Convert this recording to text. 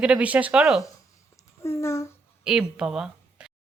এটা বিশ্বাস করো? না। এ বাবা।